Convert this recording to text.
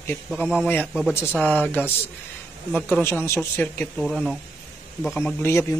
Baka mamaya babad sa gas, magkaroon siya ng short circuit or ano, baka magliyab yung